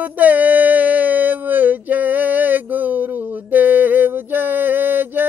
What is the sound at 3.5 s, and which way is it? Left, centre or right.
Mantra, right.